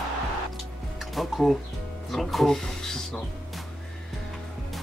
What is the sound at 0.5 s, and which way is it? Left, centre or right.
Music, centre.